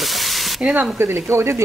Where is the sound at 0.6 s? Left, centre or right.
Right.